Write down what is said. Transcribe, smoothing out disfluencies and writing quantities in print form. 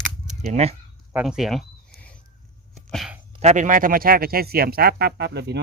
เห็นไหมฟังเสียง ถ้าเป็นไม้ธรรมชาติก็ใช้เสียมซับปั๊บปั๊บเลยพี่น้อง